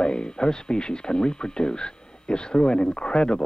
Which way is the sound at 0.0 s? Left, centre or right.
Left.